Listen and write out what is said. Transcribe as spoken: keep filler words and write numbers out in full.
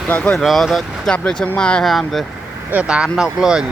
តែឃើញរចាប់ទៅឈៀងម៉ៃហាមទេអេតានណកលុយ។